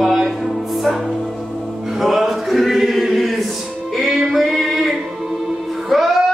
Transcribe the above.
Открылись. И мы.